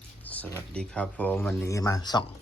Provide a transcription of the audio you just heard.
สวัสดีครับผมวันนี้มาส่อง